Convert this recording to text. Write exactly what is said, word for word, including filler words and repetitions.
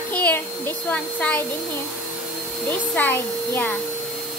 Here, this one side in here. This side, yeah.